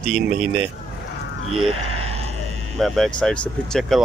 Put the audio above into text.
3 महीने। ये मैं बैक साइड से फिर चेक करवा।